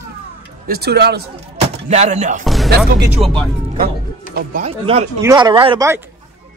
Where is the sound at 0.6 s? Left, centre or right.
Right.